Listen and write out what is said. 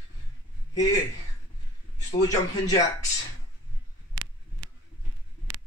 Hey, slow jumping jacks.